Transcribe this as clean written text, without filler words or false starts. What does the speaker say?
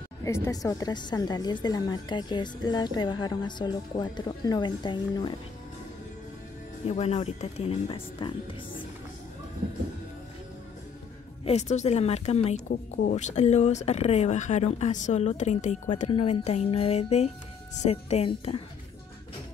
Estas otras sandalias de la marca Guess las rebajaron a solo $4.99. Y bueno, ahorita tienen bastantes. Estos de la marca Michael Kors los rebajaron a solo $34.99 de 70.